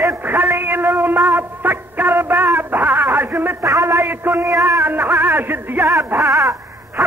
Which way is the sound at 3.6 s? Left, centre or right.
Right.